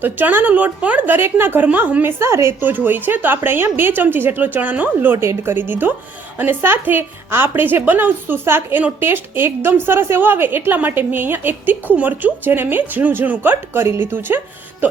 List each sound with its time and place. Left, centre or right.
0.0 s a woman's voice: right
2.6 s a woman's voice: right
5.1 s a woman's voice: right